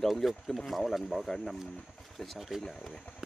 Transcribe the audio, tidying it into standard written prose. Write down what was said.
Trộn vô cái một mẫu là mình bỏ cỡ 5 đến 6 kg là ok.